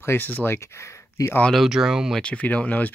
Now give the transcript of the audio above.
Places like the Autodrome, which if you don't know is